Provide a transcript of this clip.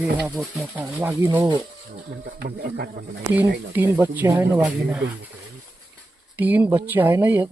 हा बहुत मोठा आहे. वाघीण हो. तीन तीन बच्चे आहे ना वाघीण आहे. तीन बच्चे आहे ना एक.